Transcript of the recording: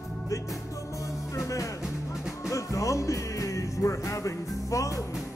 They did the Monster Mash. The zombies were having fun.